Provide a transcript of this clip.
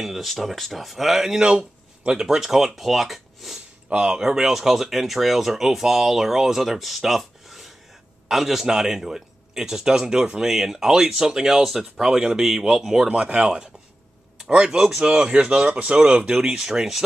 Into the stomach stuff. And you know, like the Brits call it pluck. Everybody else calls it entrails or offal or all this other stuff. I'm just not into it. It just doesn't do it for me, and I'll eat something else that's probably going to be, well, more to my palate. All right, folks, here's another episode of Don't Eat Strange Stuff.